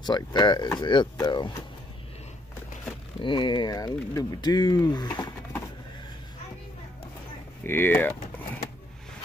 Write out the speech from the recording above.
Looks like that is it though. And doo. Yeah.